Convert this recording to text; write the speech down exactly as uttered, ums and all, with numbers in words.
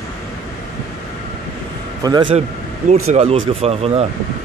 Von da ist der Lotse gerade losgefahren, von da.